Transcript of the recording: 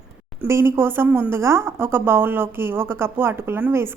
దీనికోసం ముందుగా ఒక బౌల్లోకి ఒక కప్పు అటుకులను వేసుకోవాలి.